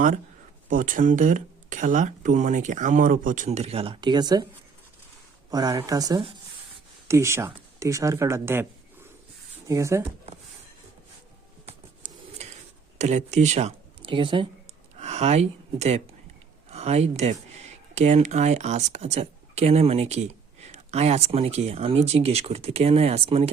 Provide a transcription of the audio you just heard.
পছন্দের খেলা টু মানে কি? আমারও পছন্দের খেলা, ঠিক আছে? পরে আরেকটা আছে তিশা। তিশার কাটা দেব, ঠিক আছে? তাহলে তিশা, ঠিক আছে? Hi Deb, hi Deb, can I ask? আচ্ছা, can I মানে কি? I ask মানে কি? আমি জিজ্ঞেস করি। তো can I ask মানে কি?